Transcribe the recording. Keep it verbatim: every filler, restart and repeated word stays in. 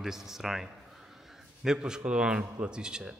Desni strani nepoškodovan, platišče.